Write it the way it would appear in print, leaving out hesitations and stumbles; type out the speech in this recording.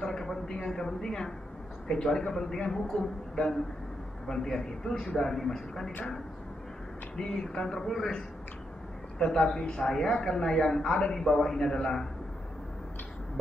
Kepentingan-kepentingan, kecuali kepentingan hukum, dan kepentingan itu sudah dimasukkan di sana, di kantor Polres. Tetapi saya karena yang ada di bawah ini adalah.